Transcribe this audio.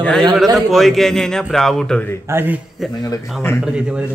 ഞാൻ ഇവിടെ പോയി കഴിഞ്ഞാ പ്രാവൂട്ടവര്. നിങ്ങള്. ആ മണക്കട ചേച്ചിമാര്.